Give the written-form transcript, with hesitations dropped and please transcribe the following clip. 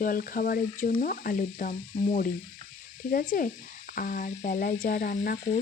জলখাবারের জন্য আলুর দম, মুড়ি, ঠিক আছে? আর বেলায় যা রান্না।